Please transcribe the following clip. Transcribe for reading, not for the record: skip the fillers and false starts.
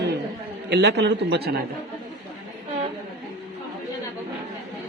ಎಲ್ಲ ಕಲರು ತುಂಬ ಚೆನ್ನಾಗಿದೆ.